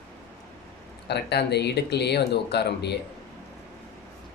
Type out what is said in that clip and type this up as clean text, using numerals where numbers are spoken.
கரெக்டாக அந்த இடுக்குலேயே வந்து உட்கார முடியே.